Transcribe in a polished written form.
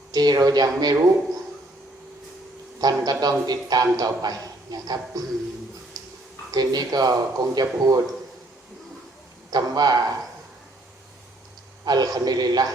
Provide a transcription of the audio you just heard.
ที่เรายังไม่รู้ ท่านก็ต้องติดตามต่อไปนะครับ คืนนี้ก็คงจะพูด คำว่า อัลฮัมดุลิลละ